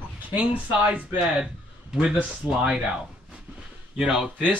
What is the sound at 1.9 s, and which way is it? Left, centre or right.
Speech, centre.